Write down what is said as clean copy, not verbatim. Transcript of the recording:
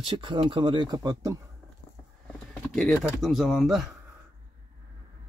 Açık. Ön kamerayı kapattım. Geriye taktığım zaman da.